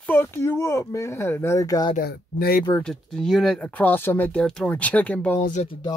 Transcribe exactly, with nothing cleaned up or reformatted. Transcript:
Fuck you up, man. I had another guy, the neighbor, the, the unit across from it, they're throwing chicken bones at the dog.